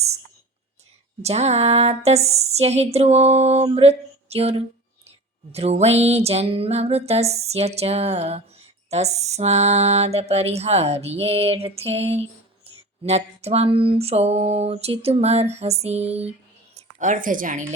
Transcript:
જાતસ્ય હિ ધ્રુવો મૃત્યુર્ધ્રુવં જન્મ મૃતસ્ય ચ તસ્માદપરિહાર્યેર્થે ન ત્વં શોચિતુમર્હસી. અર્થ જાણી.